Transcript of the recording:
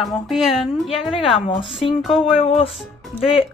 Bien y agregamos 5 huevos de